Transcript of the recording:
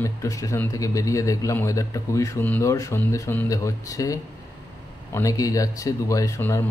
Metro station থেকে বেরিয়ে দেখলাম ওয়েদারটা খুবই সুন্দর, সন্ধে সন্ধে হচ্ছে, অনেকেই যাচ্ছে দুবাই সোনার।